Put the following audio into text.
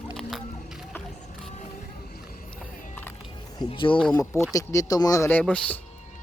Medyo maputik dito, mga kadivers.